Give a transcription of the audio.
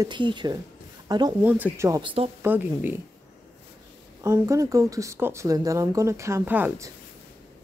A teacher. I don't want a job. Stop bugging me. I'm gonna go to Scotland and I'm gonna camp out.